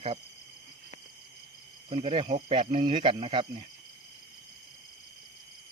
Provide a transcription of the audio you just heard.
ครับ เพิ่นก็ได้681คือกันนะครับเนี่ย